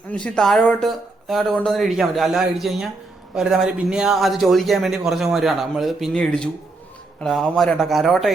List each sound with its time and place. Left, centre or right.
0.1 s speech: centre